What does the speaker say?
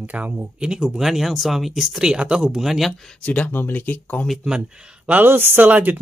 kamu. Ini hubungan yang suami istri atau hubungan yang sudah memiliki komitmen. Lalu selanjutnya.